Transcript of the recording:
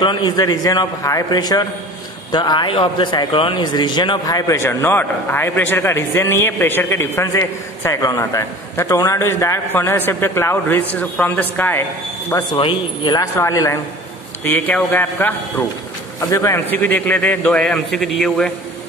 Cyclone is the region of high pressure. The eye of the cyclone is region of high pressure, not high pressure का reason नहीं है, pressure के difference से cyclone आता है। The tornado is dark funnel shape the cloud reach from the sky. बस वही ये लास्ट वाली लाइन, तो ये क्या हो गया आपका ट्रू। अब देखो एमसीक्यू देख लेते हैं, दो एमसीक्यू दिए हुए।